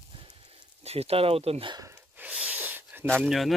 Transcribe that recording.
뒤에 따라오던 남녀는.